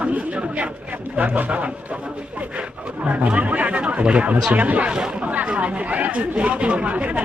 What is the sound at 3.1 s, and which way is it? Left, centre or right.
Speech, right.